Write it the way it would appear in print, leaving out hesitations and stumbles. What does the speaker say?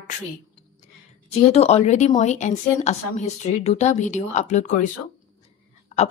3। যিহেতু অলৰেডি মই এনচিয়েণ্ট আছাম হিষ্ট্ৰীৰ দুটা ভিডিঅ' আপলোড কৰিছোঁ।